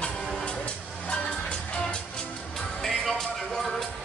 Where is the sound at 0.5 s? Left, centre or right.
Left.